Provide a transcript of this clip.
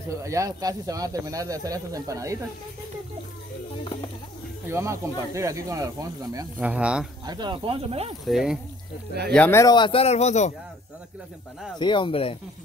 Ya casi se van a terminar de hacer estas empanaditas. Y vamos a compartir aquí con el Alfonso también. Ajá. Ahí está el Alfonso, mira. Sí. Ya mero va a estar, Alfonso. Ya, están aquí las empanadas. Sí, hombre.